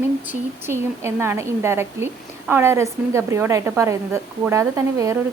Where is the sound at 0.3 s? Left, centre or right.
Centre.